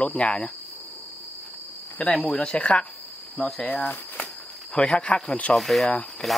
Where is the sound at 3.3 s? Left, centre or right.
Left.